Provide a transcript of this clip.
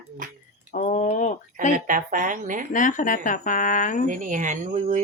อ๋อ ขนาดต๋าฟางนะ นะ ขนาดต๋าฟาง เดี๋ยวนี้หันวุย